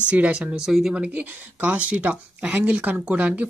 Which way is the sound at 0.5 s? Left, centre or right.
Centre.